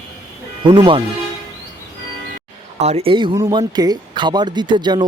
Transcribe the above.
হনুমান। আর এই হনুমানকে খাবার দিতে যেন।